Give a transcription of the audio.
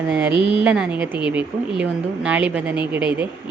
ಎಲ್ಲ ನಾನೀಗ ತೆಗಿಬೇಕು. ಇಲ್ಲಿ ಒಂದು ನಾಳಿ ಬದನೆ ಗಿಡ ಇದೆ.